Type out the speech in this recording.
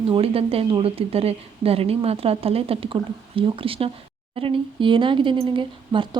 ನೋಡಿದಂತೆ ನೋಡುತ್ತಿದ್ದರೆ ಧರಣಿ ಮಾತ್ರ ತಲೆ ತಟ್ಟಿಕೊಂಡು, ಅಯ್ಯೋ ಕೃಷ್ಣ, ಧರಣಿ ಏನಾಗಿದೆ ನಿನಗೆ? ಮರ್ತೋ.